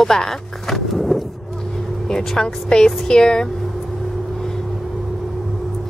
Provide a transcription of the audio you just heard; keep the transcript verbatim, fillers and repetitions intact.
Back. Your trunk space here.